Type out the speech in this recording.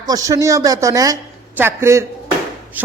আকর্ষণীয় বেতনে চাকরির।